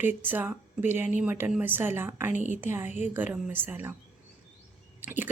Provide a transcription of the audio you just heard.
ठेचा, biryani mutton मसाला आणि इथे आहे गरम मसाला.